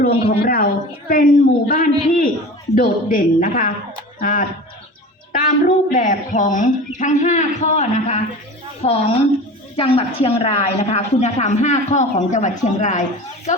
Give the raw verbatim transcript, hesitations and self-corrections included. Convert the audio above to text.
รวงของเราเป็นหมู่บ้านที่โดดเด่นนะคะอ่า ตามรูปแบบของทั้ง ห้า ข้อนะคะ ของจังหวัดเชียงรายนะคะ คุณธรรม ห้า ข้อของจังหวัดเชียงรายก็